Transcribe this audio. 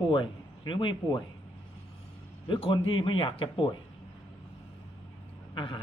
ป่วยหรือไม่ป่วย หรือคนที่ไม่อยากจะป่วย อาหาร